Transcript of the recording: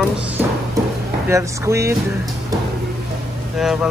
We have squid. We have a